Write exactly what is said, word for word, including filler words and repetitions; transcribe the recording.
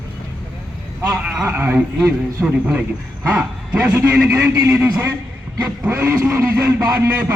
હા હા હા એ સોરી, ભૂલાઈ ગયું. હા, ત્યાં સુધી એને ગેરંટી લીધી છે કે પોલીસનું રિઝલ્ટ બહાર નહીં.